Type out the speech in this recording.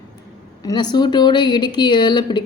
ஏன்னா சூட்டோடு இடுக்கி எல்லாம் பிடிக்கும்.